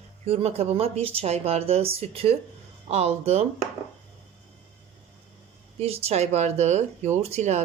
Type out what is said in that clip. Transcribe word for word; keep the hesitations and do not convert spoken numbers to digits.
Yoğurma kabıma bir çay bardağı sütü aldım. Bir çay bardağı yoğurt ilave.